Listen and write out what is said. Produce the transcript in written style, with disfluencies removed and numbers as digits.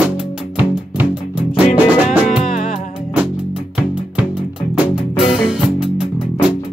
Treat me nice.